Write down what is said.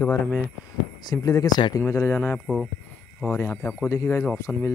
के बारे में। सिंपली देखिए सेटिंग में चले जाना है आपको और यहाँ पे आपको देखिए गाइस ऑप्शन मिल।